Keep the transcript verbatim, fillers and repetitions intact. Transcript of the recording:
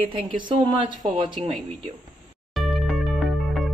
Thank you so much for watching my video.